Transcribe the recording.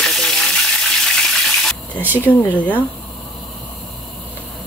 자, 식용유를요.